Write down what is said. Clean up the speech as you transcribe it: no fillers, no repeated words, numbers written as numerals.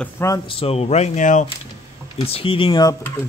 The front. So right now it's heating up